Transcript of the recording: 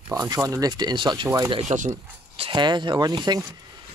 But I'm trying to lift it in such a way that it doesn't tear or anything.